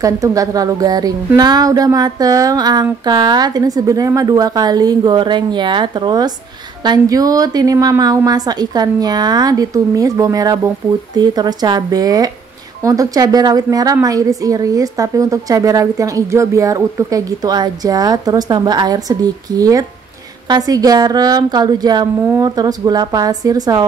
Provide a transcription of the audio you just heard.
Ikan tuh nggak terlalu garing. Nah, udah mateng, angkat. Ini sebenarnya mah 2 kali goreng ya. Terus lanjut, ini mah mau masak ikannya, ditumis bawang merah, bawang putih, terus cabe. Untuk cabai rawit merah mah iris-iris, tapi untuk cabai rawit yang hijau biar utuh kayak gitu aja. Terus tambah air sedikit, kasih garam, kaldu jamur, terus gula pasir, saus.